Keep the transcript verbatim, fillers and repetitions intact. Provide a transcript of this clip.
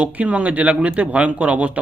দক্ষিণবঙ্গের জেলাগুলিতে ভয়ঙ্কর অবস্থা।